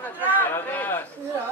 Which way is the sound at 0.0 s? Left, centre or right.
Left.